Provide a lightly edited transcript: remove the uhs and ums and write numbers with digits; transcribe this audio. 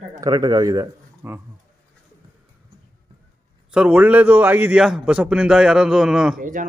ಕರೆಕ್ಟಾಗಿ ಆಗಿದೆ. ಹಾಂ ಹಾಂ ಸರ್, ಒಳ್ಳೇದು ಆಗಿದೆಯಾ ಬಸಪ್ಪನಿಂದ ಯಾರಾದರೂ? ಬೇಜಾನ್.